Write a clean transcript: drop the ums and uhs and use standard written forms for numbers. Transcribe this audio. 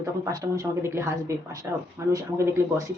তখন পাঁচটা মানুষ আমাকে দেখলে হাসবে, পাঁচটা মানুষ আমাকে দেখলে গসিপ।